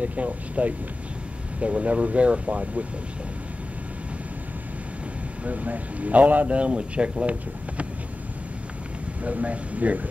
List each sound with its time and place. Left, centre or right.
0.0 s speech: right
5.4 s speech: right
9.2 s speech: right